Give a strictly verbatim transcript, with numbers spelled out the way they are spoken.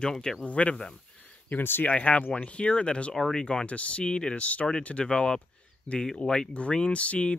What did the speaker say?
Don't get rid of them. You can see I have one here that has already gone to seed. It has started to develop the light green seed.